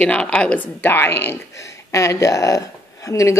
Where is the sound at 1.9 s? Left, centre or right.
Left.